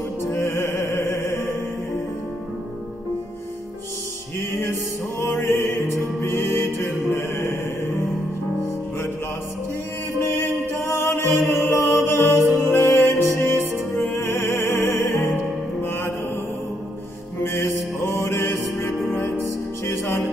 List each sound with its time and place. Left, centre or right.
0.2 s music: left
4.4 s music: left
10.2 s music: left
17.4 s music: left